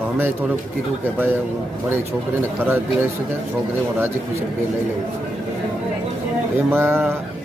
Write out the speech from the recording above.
અમે થોડુંક કીધું કે ભાઈ, હું મારી છોકરીને ખરાબ પરિસ્થિતિ છે, છોકરી હું રાજી ખુશી બે લઈ લઉં છું. એમાં.